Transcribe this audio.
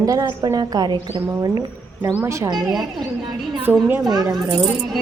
ವಂದನಾರ್ಪಣಾ ಕಾರ್ಯಕ್ರಮವನ್ನು ನಮ್ಮ ಶಾಲೆಯ ಸೌಮ್ಯ ಮೇಡಮ್ರವರು.